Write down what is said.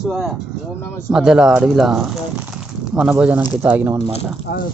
మధ్యలో అడవిలో వనభోజనానికి తాగినాం అన్నమాట.